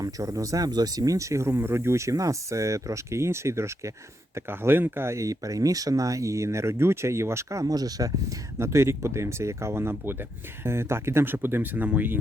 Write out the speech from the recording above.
Чорнозем, зовсім інший ґрунт родючий. У нас трошки інший, трошки така глинка і перемішана, і неродюча, і важка. Може, ще на той рік подивимося, яка вона буде. Так, ідемо ще подивимося на мої.